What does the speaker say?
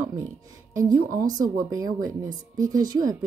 Me, and you also will bear witness, because you have